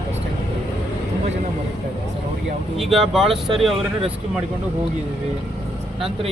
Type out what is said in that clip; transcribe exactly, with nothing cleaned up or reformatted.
Bus stand ತುಂಬ ಜನ ಮಲಗ್ತಾ ಇದ್ದಾರೆ ಸರ್, ಅವ್ರಿಗೆ ಯಾವುದು? ಈಗ ಭಾಳಷ್ಟು ಸರಿ ಅವರನ್ನು ರೆಸ್ಕ್ಯೂ ಮಾಡಿಕೊಂಡು ಹೋಗಿದ್ದೀವಿ. ನಂತರ.